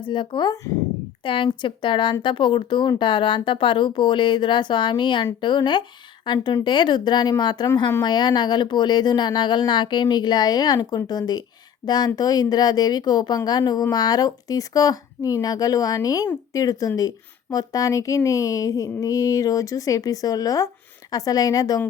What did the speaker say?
రాజులకు thanks చెప్తాడు. అంతా పొగుడుతూ ఉంటారు. అంతా పరువు పోలేదురా స్వామి అంటుంటే రుద్రాని మాత్రం అమ్మయ్య నగలు పోలేదు, నా నగలు నాకే మిగిలాయి అనుకుంటుంది. దాంతో ఇందిరాదేవి కోపంగా నువ్వు మారవు, తీసుకో నీ నగలు అని తిడుతుంది. మొత్తానికి నీ రోజు ఎపిసోడ్లో అసలైన దొంగ.